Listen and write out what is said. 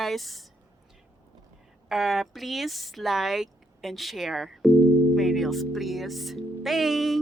Guys, please like and share my reels, please. Thanks!